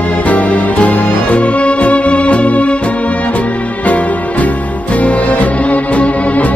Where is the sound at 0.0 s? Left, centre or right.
Left.